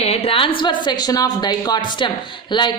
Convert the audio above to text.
Transverse section of dicot stem like.